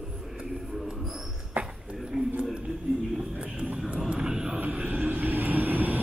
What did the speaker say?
There have been more than 50 new infections per 100,000 residents.